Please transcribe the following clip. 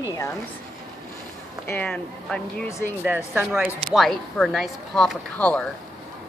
And I'm using the Sunrise White for a nice pop of color.